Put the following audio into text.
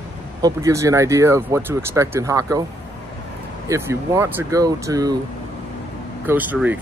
Hope it gives you an idea of what to expect in Jaco. If you want to go to Costa Rica,